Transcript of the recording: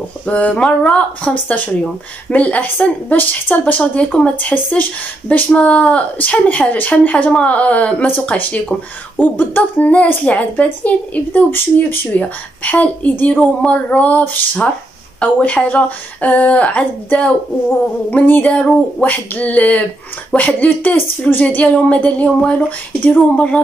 مرة في 15 يوم من الأحسن، باش حتى البشرة ديالكم ما تحسش، باش ما شحال من حاجة ما توقعش لكم. وبالضبط الناس اللي عاد بادين يبداو بشوية بشوية، بحال يديروا مرة في الشهر أول حاجة. عاد بداو ومني داروا واحد le test في الوجه ديالهم ما دار لهم والو، يديروه مرة.